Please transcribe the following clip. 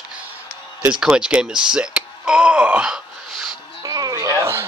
His clinch game is sick. Oh.